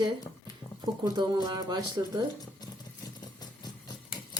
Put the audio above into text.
Fokurdamalar başladı.